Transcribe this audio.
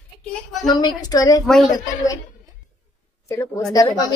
Mummy की storage वहीं करते हुए। चलो पोस्ट करो मम्मी।